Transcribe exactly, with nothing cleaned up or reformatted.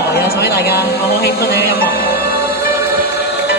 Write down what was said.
啊，送俾大家，我好喜歡你嘅音樂。